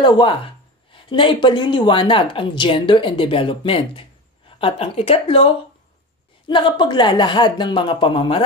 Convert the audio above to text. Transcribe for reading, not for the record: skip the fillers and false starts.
Ikalawa, na ipaliliwanag ang gender and development. At ang ikatlo, nakapaglalahad ng mga pamamaraan.